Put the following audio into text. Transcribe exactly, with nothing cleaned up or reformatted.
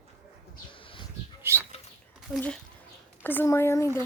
Önce kızıl manyanıydı.